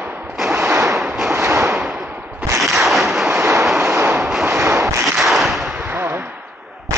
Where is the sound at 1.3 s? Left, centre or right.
Right.